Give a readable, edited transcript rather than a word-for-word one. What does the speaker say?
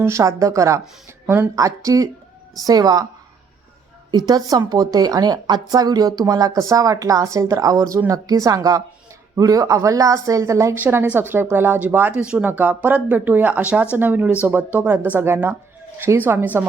श्राद्ध करा. म्हणून आजची सेवा इथंच संपवते आणि आजचा व्हिडिओ तुम्हाला कसा वाटला असेल तर आवर्जून नक्की सांगा. व्हिडिओ आवडला असेल तर लाईक, शेअर आणि सबस्क्राईब करायला अजिबात विसरू नका. परत भेटूया अशाच नवीन व्हिडिओसोबत. तोपर्यंत सगळ्यांना श्री स्वामी समर्थ.